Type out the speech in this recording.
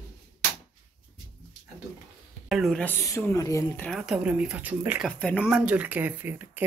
A dopo. Allora, sono rientrata, ora mi faccio un bel caffè, non mangio il kefir.